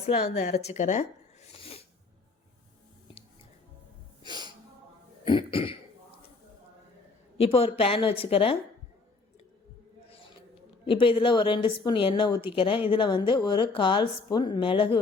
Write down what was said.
மசாலா வந்து அரைச்சிக்கிறேன். இப்போ ஒரு பேன் வச்சுக்கிறேன். இப்போ இதில் ஒரு 2 ஸ்பூன் எண்ணெய் ஊற்றிக்கிறேன். இதில் வந்து ஒரு 1/4 ஸ்பூன் மிளகு.